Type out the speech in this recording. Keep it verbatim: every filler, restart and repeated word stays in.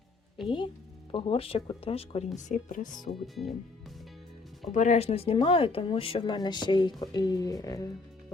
І по горщику теж корінці присутні. Обережно знімаю, тому що в мене ще і, і